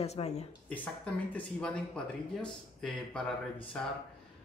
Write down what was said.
Vaya. Exactamente, sí, van en cuadrillas para revisar.